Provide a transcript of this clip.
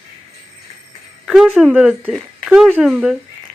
খুব সুন্দর হচ্ছে, খুব সুন্দর।